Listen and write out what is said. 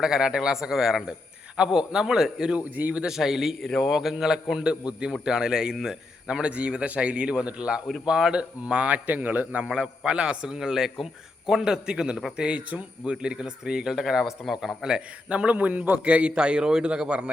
Karate ക്ലാസ്സൊക്കെ വേറെ ഉണ്ട്. അപ്പോൾ നമ്മൾ ഒരു ജീവിതശൈലി രോഗങ്ങളെ കൊണ്ട് ബുദ്ധിമുട്ടാണ് അല്ലേ? ഇന്ന് നമ്മുടെ ജീവിതശൈലിയിൽ വന്നിട്ടുള്ള ഒരുപാട് മാറ്റങ്ങൾ നമ്മളെ പല അസുഖങ്ങളിലേക്കും കൊണ്ടെത്തിക്കുന്നുണ്ട്. പ്രത്യേകിച്ചും വീട്ടിലിരിക്കുന്ന സ്ത്രീകളുടെ കാലാവസ്ഥ നോക്കണം അല്ലേ? നമ്മൾ മുൻപൊക്കെ ഈ തൈറോയിഡ് എന്നൊക്കെ പറഞ്ഞു.